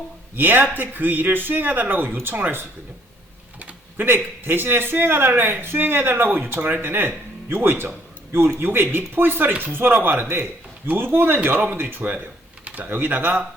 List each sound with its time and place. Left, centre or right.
0.3 s a man's voice: right
12.6 s typing: right
12.9 s a man's voice: right